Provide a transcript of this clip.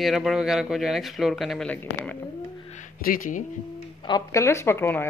ये रबड़ वगैरह को जो है ना एक्सप्लोर करने में लगी हुई है मैडम। जी जी, आप कलर्स पकड़ो ना।